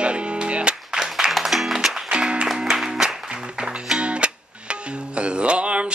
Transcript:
Yeah. Alarm.